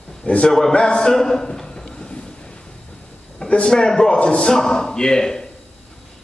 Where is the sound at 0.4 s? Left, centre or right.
Centre.